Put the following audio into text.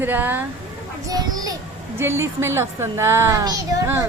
Jelly. Jelly smell వస్తుందా?